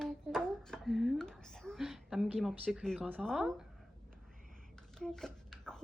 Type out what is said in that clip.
남김없이 긁어서.